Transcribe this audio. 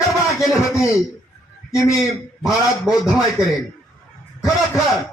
कल्पना केली होती की मी भारत बौद्धमय करेन. खरोखर.